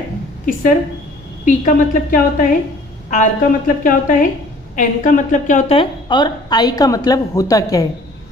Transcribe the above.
कि sir P का मतलब क्या होता है, R का मतलब क्या होता है, N का मतलब क्या होता है और I का मतलब होता क्या है।